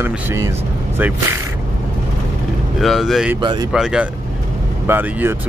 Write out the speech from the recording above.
Machines say, you know what I'm saying? He probably got about a year or two.